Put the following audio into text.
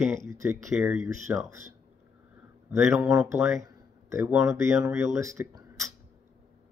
Can't you take care of yourselves? They don't want to play. They want to be unrealistic.